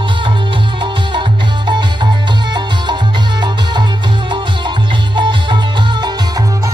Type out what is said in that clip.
(no speech)